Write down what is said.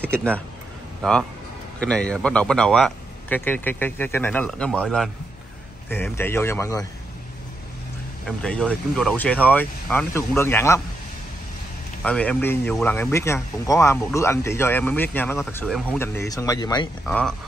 Ticket nè. Đó, cái này bắt đầu á, cái này nó mở lên thì em chạy vô nha mọi người. Em chạy vô thì kiếm chỗ đậu xe thôi. Đó, nói chung cũng đơn giản lắm. Tại vì em đi nhiều lần em biết nha, cũng có một đứa anh chị cho em mới biết nha, nó có thật sự em không dành gì sân bay gì mấy. Đó.